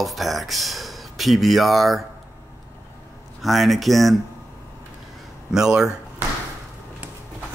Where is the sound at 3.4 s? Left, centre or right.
Centre.